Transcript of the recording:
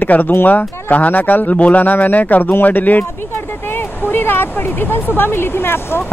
कर दूंगा, कहा ना कल बोला ना मैंने, कर दूंगा डिलीट। अभी कर देते, पूरी रात पड़ी थी, कल सुबह मिली थी मैं आपको।